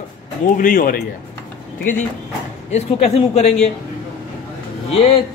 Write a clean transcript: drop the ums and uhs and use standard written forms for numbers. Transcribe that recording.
Move नहीं हो रही है, ठीक है जी। इसको कैसे मूव करेंगे? ये।